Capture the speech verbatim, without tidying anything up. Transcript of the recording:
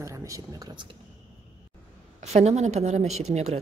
Panoramy Siedmiogrodzkiej. Fenomen panoramy siedmiogrodzkiej.